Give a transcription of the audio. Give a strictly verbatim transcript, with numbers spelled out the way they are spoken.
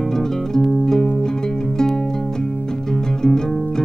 (no speech)